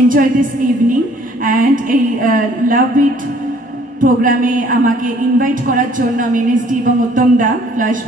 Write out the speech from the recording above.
Enjoy this evening and এই লাভ ইট প্রোগ্রামে আমাকে ইনভাইট করার জন্য আমি এনএসডি এবং উত্তম দা ফ্ল্যাশ।